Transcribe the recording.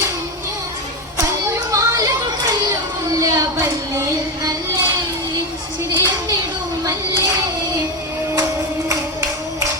കല്ലുമാലകൾ കല്ലുമുല്ല വല്ലിയിൽ നല്ലേ ചിരിന്നിടുമല്ലേ.